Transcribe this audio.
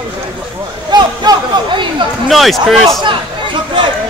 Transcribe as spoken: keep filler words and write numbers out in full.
Nice, Chris.